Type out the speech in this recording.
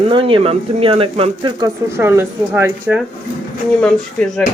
No nie mam, tymianek mam tylko suszony, słuchajcie. Nie mam świeżego.